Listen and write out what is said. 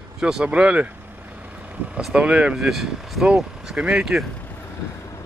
Все собрали. Оставляем здесь стол, скамейки.